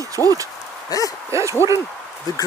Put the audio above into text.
It's wood. Eh? Yeah, it's wooden. The